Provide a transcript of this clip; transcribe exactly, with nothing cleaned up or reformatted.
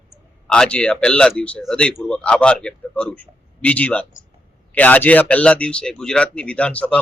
આજે આ પહેલા દિવસે હૃદયપૂર્વક આભાર વ્યક્ત કરું છું. બીજી વાત કે આજે આ પહેલા દિવસે ગુજરાતની વિધાનસભા.